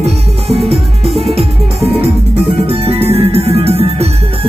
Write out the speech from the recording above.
(no speech)